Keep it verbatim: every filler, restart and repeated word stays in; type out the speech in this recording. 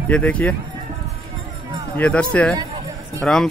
ये देखिए, ये दृश्य है राम।